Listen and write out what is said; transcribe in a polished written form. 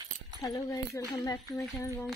Hello guys, welcome back to my channel.